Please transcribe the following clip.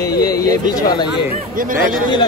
ये बीच वाला ये।